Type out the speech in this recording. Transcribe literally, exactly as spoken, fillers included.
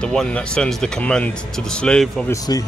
The one that sends the command to the slave, obviously.